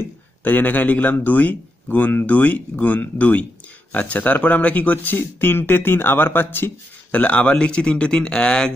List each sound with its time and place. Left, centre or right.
0.4 s a man's voice: left
7.1 s speech: left